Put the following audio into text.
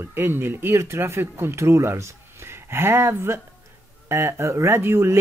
ان ال air traffic controllers have radio.